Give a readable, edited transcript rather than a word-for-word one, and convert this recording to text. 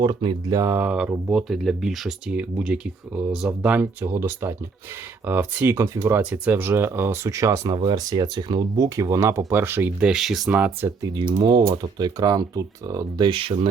Для роботи, для більшості будь-яких завдань цього достатньо. В цій конфігурації це вже сучасна версія цих ноутбуків. Вона, по-перше, йде 16-дюймова, тобто екран тут дещо не